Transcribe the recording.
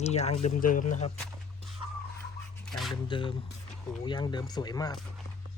นี่ยางเดิมๆนะครับ ยางเดิมๆโหยางเดิมสวยมาก